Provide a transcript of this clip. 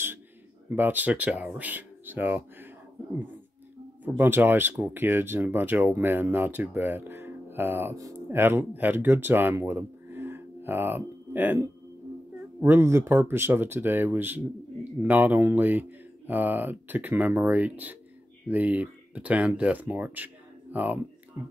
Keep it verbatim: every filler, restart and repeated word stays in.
About six hours. So for a bunch of high school kids and a bunch of old men, not too bad. Uh, had a, had a good time with them. Uh, and really the purpose of it today was not only uh, to commemorate the Bataan Death March, um,